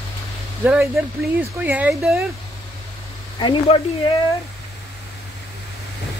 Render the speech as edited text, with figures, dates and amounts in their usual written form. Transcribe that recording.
ज़रा इधर प्लीज़, कोई है इधर? Anybody here?